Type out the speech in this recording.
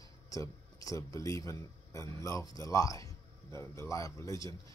To believe in and love the lie, the lie of religion.